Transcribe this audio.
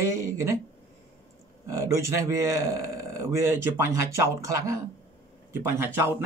គេណា។ ដូច្នេះវាជាបញ្ហាចោតខ្លាំង ជាបញ្ហាចោត។